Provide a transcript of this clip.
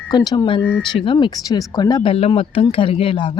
కొంచెం మంచిగా మిక్స్ చేసుకోండి, ఆ బెల్లం మొత్తం కరిగేలాగా.